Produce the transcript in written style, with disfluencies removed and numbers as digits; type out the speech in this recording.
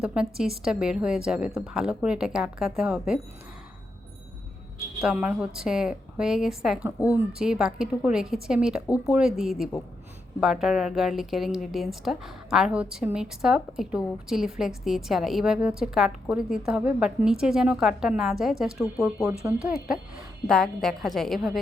আপনার চিজটা বের হয়ে যাবে। তো ভালো করে এটাকে আটকাতে হবে। তো আমার হচ্ছে হয়ে গেছে। এখন যে বাকিটুকু রেখেছি আমি এটা উপরে দিয়ে দিব বাটার আর গার্লিকের ইনগ্রিডিয়েন্টসটা। আর হচ্ছে মিক্স আপ একটু চিলি ফ্লেক্স দিয়েছি। আর এইভাবে হচ্ছে কাট করে দিতে হবে, বাট নিচে যেন কাটটা না যায়, জাস্ট উপর পর্যন্ত একটা দাগ দেখা যায় এভাবে।